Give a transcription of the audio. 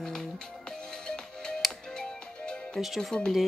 باش تشوفوا بلي.